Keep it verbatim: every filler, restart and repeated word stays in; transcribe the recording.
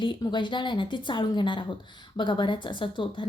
मुगाची डाळ आहे ना ती चाळून घेणार आहोत. बघा, बऱ्याच असा चोथा.